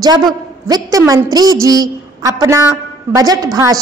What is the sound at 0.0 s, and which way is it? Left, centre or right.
A woman's voice, centre.